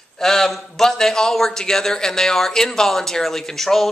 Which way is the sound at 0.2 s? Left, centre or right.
Centre.